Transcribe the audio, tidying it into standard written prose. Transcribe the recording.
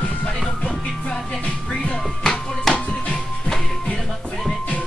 Somebody no fucking project. Breathe up. I wanna come to the ready to get 'em up with it.